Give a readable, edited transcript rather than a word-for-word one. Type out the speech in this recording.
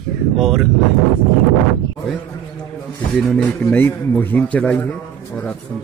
और क्योंकि इन्होंने एक नई मुहिम चलाई है और आप सुन।